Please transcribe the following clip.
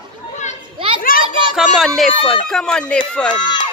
Come on, Nathan. Come on, Nathan.